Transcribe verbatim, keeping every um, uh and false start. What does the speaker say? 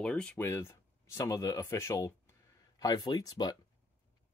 With some of the official Hive Fleets, but